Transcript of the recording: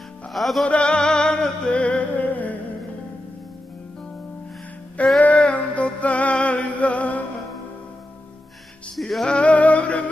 Adorarte en totalidad. Si ábreme.